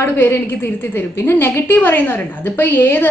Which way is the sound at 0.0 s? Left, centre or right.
Left.